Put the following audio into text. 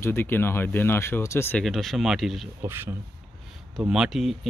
যদি কেনা হয়, দেন আসে হচ্ছে সেকেন্ড আসে মাটির অপশন। তো মাটি।